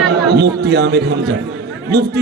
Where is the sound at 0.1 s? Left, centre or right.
Right.